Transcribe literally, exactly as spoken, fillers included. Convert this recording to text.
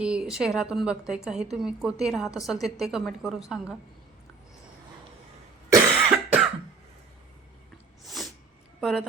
शहरातून बघताय, काही तुम्ही कोठे राहत असाल ते ते कमेंट करून सांगा. परत.